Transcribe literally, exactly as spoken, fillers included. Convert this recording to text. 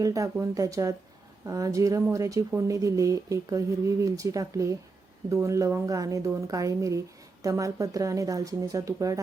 तेल टाकून त्याच्यात जिरं मोहऱ्याची फोडणी दिली, एक हिरवी वेलची टाकली, दोन लवंगा आणि दोन काळी मिरी, तमालपत्र आणि दालचिनीचा तुकडा.